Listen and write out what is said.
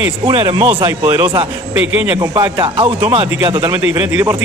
Es una hermosa y poderosa, pequeña, compacta, automática, totalmente diferente y deportiva.